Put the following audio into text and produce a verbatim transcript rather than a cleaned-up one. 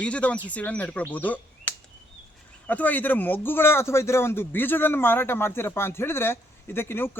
ಬೀಜದ ಒಂದು ಸಸಿಗಳನ್ನು ನೆಟ್ಕೊಳ್ಬೋದು. ಅಥವಾ ಇದರ ಮೊಗ್ಗುಗಳ ಅಥವಾ ಇದರ ಒಂದು ಬೀಜಗಳನ್ನು ಮಾರಾಟ ಮಾಡ್ತೀರಪ್ಪ ಅಂತ ಹೇಳಿದ್ರೆ ಇದಕ್ಕೆ ನೀವು.